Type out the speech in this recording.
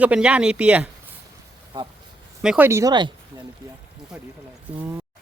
ก็เป็นหญ้าเนเปีย ครับ ไม่ค่อยดีเท่าไหร่ งานเปียไม่ค่อยดีเท่าไหร่